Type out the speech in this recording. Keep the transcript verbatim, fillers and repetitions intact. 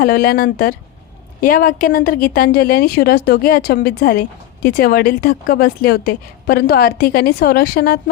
घालवल्यानंतर. या वाक्यानंतर गीतांजली आणि शिवराज दोघे अचंबित झाले. तिचे वडील थक्क बसले होते. परंतु आर्थिक आणि संरक्षणात्मक.